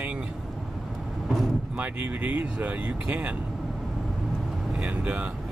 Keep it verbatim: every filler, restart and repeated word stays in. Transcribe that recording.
My D V Ds, uh, you can. And uh,